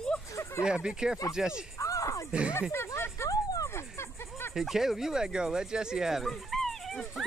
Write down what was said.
Yeah, be careful, Jesse. Oh, Jesse, let go of him. Hey, Caleb, you let go. Let Jesse have it.